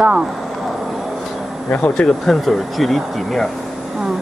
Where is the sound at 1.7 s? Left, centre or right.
Left.